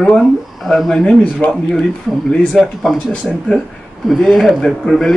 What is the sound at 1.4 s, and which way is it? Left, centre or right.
Speech, left.